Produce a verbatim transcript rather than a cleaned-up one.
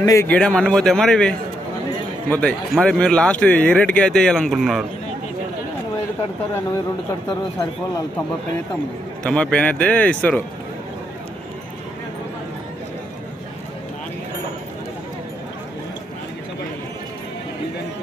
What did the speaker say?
అన్నీ గిడెం అన్ని పోతాయి మరి ఇవి పోతాయి. మరి మీరు లాస్ట్ ఏ రేటుకి అయితే వేయాలనుకుంటున్నారు? ఎనభై ఐదు కడతారు, ఎనభై రెండు కడతారు, సరిపోవాలి. వాళ్ళు తొంభై పైన అయితే అమ్ముతారు. తొంభై పైన అయితే ఇస్తారు.